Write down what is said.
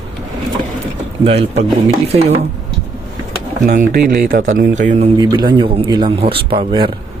Dahil pag bumili kayo ng relay, tatanungin kayo nung bibilhan nyo kung ilang horsepower.